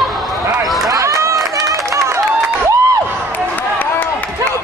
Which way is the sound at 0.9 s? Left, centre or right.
Right.